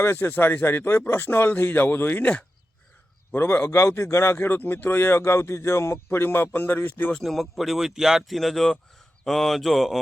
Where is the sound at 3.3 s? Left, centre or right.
Left.